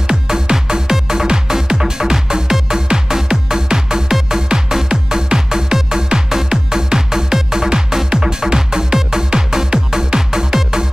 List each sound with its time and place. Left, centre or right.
0.1 s music: centre